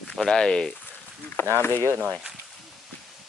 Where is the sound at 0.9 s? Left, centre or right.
Left.